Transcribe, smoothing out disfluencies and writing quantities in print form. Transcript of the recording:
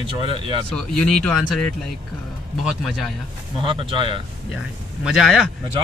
Enjoyed it, yeah. So you need to answer it like बहुत मजा आया. बहुत मजा आया. Yeah, मजा आया?